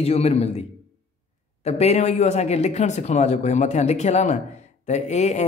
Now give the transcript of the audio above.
جي عمر ملندي. ته پهريون اهو اسان کي لکڻ سکڻو آهي، جيڪو هي مٿيان لکيل آهي نه، ته اي.